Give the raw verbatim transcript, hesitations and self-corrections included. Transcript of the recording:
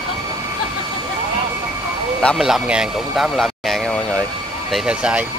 tám mươi lăm ngàn cũng tám mươi lăm ngàn nha mọi người, tùy theo size.